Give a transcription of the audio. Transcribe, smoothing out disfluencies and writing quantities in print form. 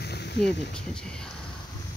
ये देखिए जी।